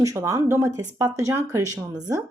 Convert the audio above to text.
Olan domates patlıcan karışımımızı.